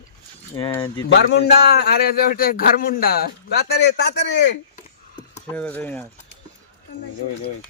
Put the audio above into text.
হ্যাঁ, বারমুন্ডা, আরে ওটা ঘরমুন্ডা। তাড়াতাড়ি তাড়াতাড়ি।